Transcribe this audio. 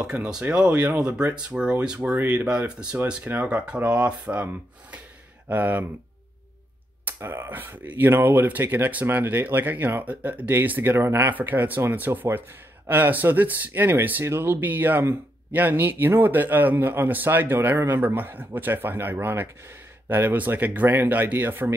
And they'll say, oh, you know, the Brits were always worried about if the Suez Canal got cut off, you know, it would have taken X amount of days, like, you know, days to get around Africa and so on and so forth. So that's, anyways, it'll be, yeah, neat. You know what, on a side note, I remember, which I find ironic, that it was like a grand idea for me.